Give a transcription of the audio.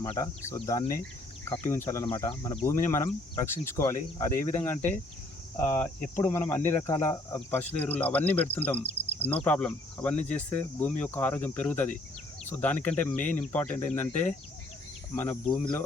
అనమాట. సో దాన్ని కప్పి ఉంచాలన్నమాట. మన భూమిని మనం రక్షించుకోవాలి. అది ఏ విధంగా అంటే ఎప్పుడు మనం అన్ని రకాల పశువుల ఎరువులు అవన్నీ పెడుతుంటాం, నో ప్రాబ్లం. అవన్నీ చేస్తే భూమి యొక్క ఆరోగ్యం పెరుగుతుంది. సో దానికంటే మెయిన్ ఇంపార్టెంట్ ఏంటంటే మన భూమిలో.